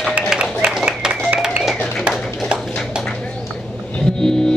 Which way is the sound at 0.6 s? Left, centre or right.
Centre.